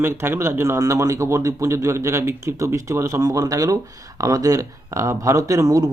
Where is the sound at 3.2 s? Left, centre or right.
Right.